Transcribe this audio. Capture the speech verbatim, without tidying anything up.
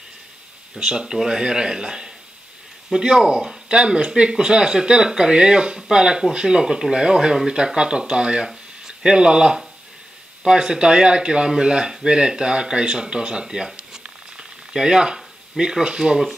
Jos sattuu olemaan hereillä. Mut joo, tämmöis pikkusäästö. Telkkari ei oo päällä kuin silloin kun tulee ohjelma, mitä katsotaan. Ja hellalla paistetaan jälkilämmöllä, vedetään aika isot osat ja, ja, ja mikrostuovut.